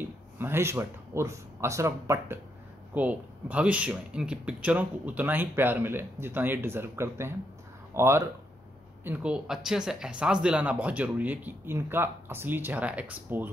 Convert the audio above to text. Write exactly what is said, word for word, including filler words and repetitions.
महेश भट्ट उर्फ अशरफ भट्ट को भविष्य में इनकी पिक्चरों को उतना ही प्यार मिले जितना ये डिज़र्व करते हैं, और इनको अच्छे से एहसास दिलाना बहुत ज़रूरी है कि इनका असली चेहरा एक्सपोज।